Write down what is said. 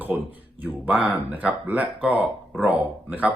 คนอยู่บ้านนะครับ และก็รอนะครับ